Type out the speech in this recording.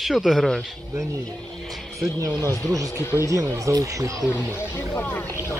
Що ти граєш? Да не. Сегодня у нас дружеский поединок за общую шаурму.